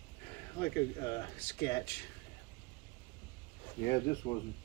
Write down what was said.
Like a sketch. Yeah, this wasn't.